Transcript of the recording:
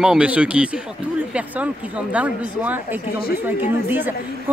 Mais ceux qui... Pour toutes les personnes qui sont dans le besoin et qui ont besoin et qui nous disent.